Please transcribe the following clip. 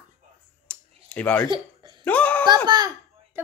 Ich war alt. Papa!